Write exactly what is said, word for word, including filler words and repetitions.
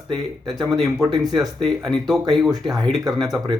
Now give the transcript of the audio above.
असते, त्याच्यामध्ये इम्पॉर्टन्सी असते आणि तो काही गोष्टी हाईड करण्याचा प्रयत्न.